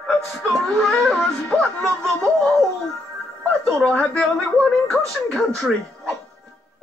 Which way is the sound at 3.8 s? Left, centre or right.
Centre.